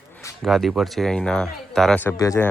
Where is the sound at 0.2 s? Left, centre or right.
Centre.